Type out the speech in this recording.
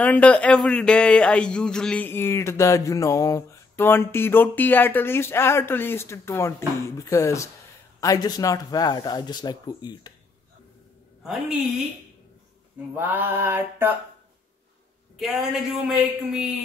And every day I usually eat the, 20 roti at least 20, because I just not fat, I just like to eat. Honey, what can you make me?